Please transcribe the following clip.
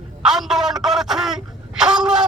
আন্দোলন করেছি, সংগ্রাম।